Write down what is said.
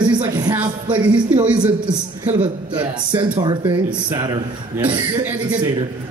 He's like half, like he's, you know, he's a kind of a centaur thing. He's satyr. Yeah. And he satyr.